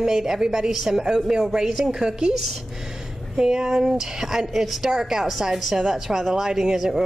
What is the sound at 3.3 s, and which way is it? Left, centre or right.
A woman's voice, centre.